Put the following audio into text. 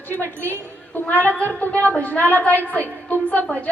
म्हटली, तुम्हाला जर तुम्हाला भजनाला जायचंय, तुमचं भजन.